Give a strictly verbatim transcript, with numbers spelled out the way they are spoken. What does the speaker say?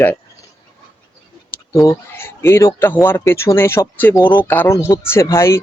যায়। তো এই রোগটা হওয়ার পেছনে সবচেয়ে বড় কারণ হচ্ছে ভাই।